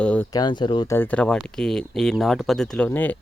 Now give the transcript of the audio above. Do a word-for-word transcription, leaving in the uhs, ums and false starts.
Cancer తదితర వాటికి ఈ నాటు పద్ధతిలోనే.